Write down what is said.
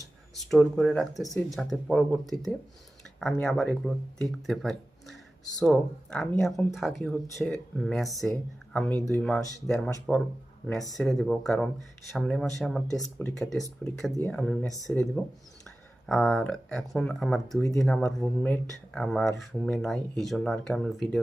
Store করে রাখতেছি, যাতে পরবর্তীতে আমি আবার এগুলো দেখতে পারি। সো আমি এখন থাকি হচ্ছে মেসে। আমি 2 মাস 1.5 মাস পর মেস ছেড়ে দেবো, কারণ সামনের মাসে আমার টেস্ট পরীক্ষা দিয়ে আমি মেস ছেড়ে দেবো। আর এখন আমার 2 দিন আমার রুমমেট আমার রুমে নাই, এই জন্য আর কি আমি ভিডিও।